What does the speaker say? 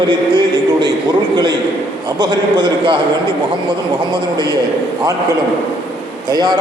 மறித்து எங்களுடைய பொருட்களை அபகரிப்பதற்காக வேண்டி முகம்மதும் முகம்மதனுடைய ஆட்களும் தயாராக.